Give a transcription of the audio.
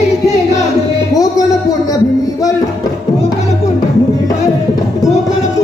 इथे गाजले. कोकण पुण्यभूमीवर, कोकण पुण्यभूमीवर, कोकण.